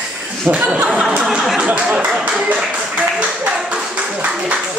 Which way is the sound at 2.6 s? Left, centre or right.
Centre.